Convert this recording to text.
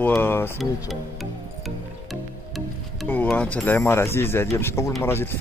وسميتو وانت العمارة عزيزه عليا باش أول مرة جيت.